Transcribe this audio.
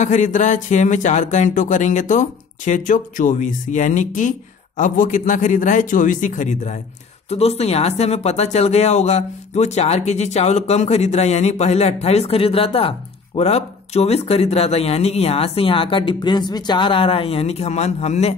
खरीद रहा है, 6 में 4 का इंटू करेंगे तो 6 चौक 24, यानी कि अब वो कितना खरीद रहा है, 24 ही खरीद रहा है। तो दोस्तों यहाँ से हमें पता चल गया होगा कि वो 4 केजी चावल कम खरीद रहा है, यानी पहले 28 खरीद रहा था और अब 24 खरीद रहा था, यानी कि यहाँ से यहाँ का डिफरेंस भी 4 आ रहा है, यानी कि हमने।